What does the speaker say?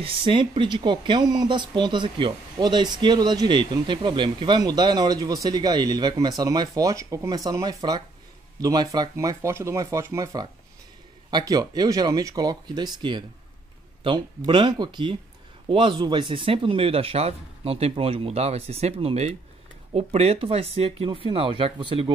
Sempre de qualquer uma das pontas aqui, ó, ou da esquerda ou da direita, não tem problema. O que vai mudar é na hora de você ligar ele. Ele vai começar no mais forte ou começar no mais fraco, do mais fraco para o mais forte ou do mais forte para o mais fraco. Aqui, ó, eu geralmente coloco aqui da esquerda. Então, branco aqui, o azul vai ser sempre no meio da chave, não tem para onde mudar, vai ser sempre no meio. O preto vai ser aqui no final, já que você ligou.